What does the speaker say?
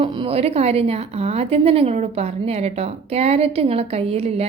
ഒരു കാര്യം ഞാൻ ആദ്യം തന്നെ നിങ്ങളോട് പറഞ്ഞു തരാം കേട്ടോ. ക്യാരറ്റ് നിങ്ങളെ കയ്യിലില്ല.